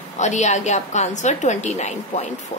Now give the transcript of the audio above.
और ये आ गया आपका आंसर 29.4।